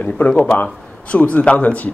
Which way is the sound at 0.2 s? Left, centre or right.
Left.